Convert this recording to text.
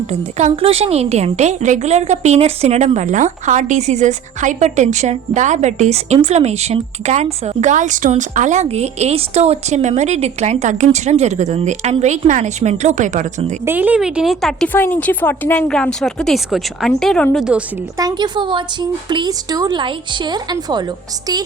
ఉంటుంది. కంక్లూషన్ ఏంటి అంటే, రెగ్యులర్ గా పీనట్స్ తినడం వల్ల heart diseases, hypertension, diabetes, inflammation, cancer, gall stones, అలాగే ఏజ్ తో వచ్చే మెమరీ డిక్లైన్ తగ్గించడం జరుగుతుంది and wait management లో ఉపయోగపడుతుంది. డైలీ వీటిని 35 నుంచి 49 గ్రామ్స్ వరకు తీసుకోవచ్చు, అంటే రెండు దోసిళ్ళు. Thank you for watching. Please do like, share and follow. Stay.